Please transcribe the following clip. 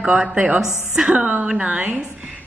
God, they are so nice.